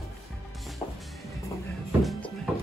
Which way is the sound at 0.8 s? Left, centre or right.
Centre.